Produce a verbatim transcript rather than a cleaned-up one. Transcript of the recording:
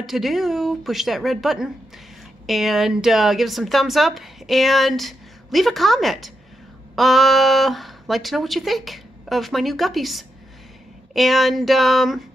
To do, push that red button and uh, give us some thumbs up and leave a comment. Uh, like to know what you think of my new guppies. And um,